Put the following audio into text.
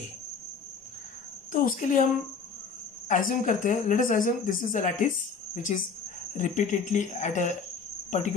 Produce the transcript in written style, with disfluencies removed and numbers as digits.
तो उसके लिए हम एज्यूम करते हैं, let us assume this is a lattice which is repeatedly at a particular.